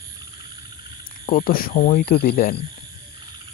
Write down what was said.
কত সময়ই তো দিলেন।